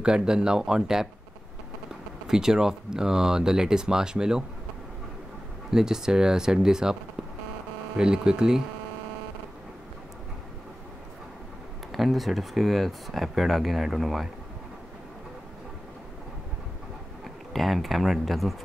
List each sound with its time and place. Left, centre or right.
0.0 s speech: centre
2.2 s speech: centre
5.7 s speech: centre
8.0 s speech: centre
11.9 s speech: centre
17.5 s speech: centre